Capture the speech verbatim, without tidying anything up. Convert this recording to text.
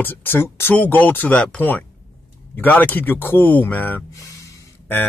To, to, to go to that point. You gotta keep your cool, man. And